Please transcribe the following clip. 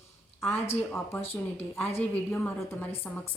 આ જે ઓપોર્ચ્યુનિટી, આ જે વિડીયો મારો તમારી સમક્ષ.